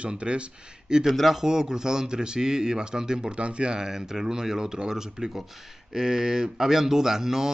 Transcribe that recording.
Season 3 y tendrá juego cruzado entre sí y bastante importancia entre el uno y el otro. A ver, os explico. Habían dudas, ¿no?